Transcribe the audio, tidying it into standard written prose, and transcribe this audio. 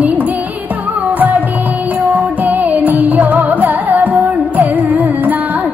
നിന്തിരുവടിയുടെ നിയോഗമുണ്ടെന്നാ.